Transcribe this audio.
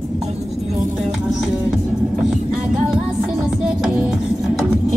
Contigo te va a hacer. I got lost in the city.